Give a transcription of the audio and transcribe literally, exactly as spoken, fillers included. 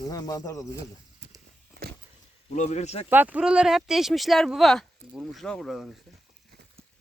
Ha, mantar da bulacağız da. Bulabilirsek. Bak buraları hep değişmişler baba. Bulmuşlar buradan işte.